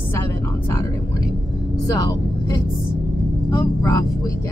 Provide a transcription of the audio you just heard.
7 on Saturday morning. So it's a rough weekend.